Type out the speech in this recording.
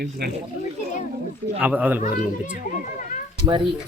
అవతల పంపించాను. మరి.